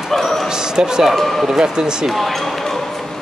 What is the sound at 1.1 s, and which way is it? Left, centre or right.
Speech, centre.